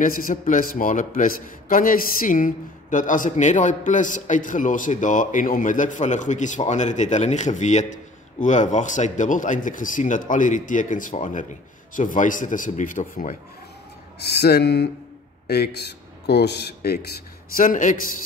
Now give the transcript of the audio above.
Is 'n plus maal 'n plus. Kan jy sien dat as ek net daai plus uitgelos het daar en onmiddellik vir hulle goedjies verander het, het hulle nie geweet, o, wag, sy het dubbel eintlik gesien dat al hierdie tekens verander nie. So wys dit asseblief tog vir my. Sin x cos x. Sin x.